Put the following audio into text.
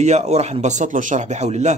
وراح نبسط له الشرح بحول الله.